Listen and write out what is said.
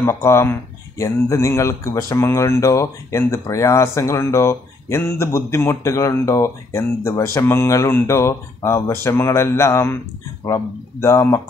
മഖാം. എന്ത് നിങ്ങൾക്ക് വിഷമങ്ങളുണ്ടോ, എന്ത് പ്രയാസങ്ങളുണ്ടോ, എന്ത് ബുദ്ധിമുട്ടുകളുണ്ടോ, എന്ത് വിഷമങ്ങളുണ്ടോ, ആ വിഷമങ്ങളെല്ലാം റബ്ദ.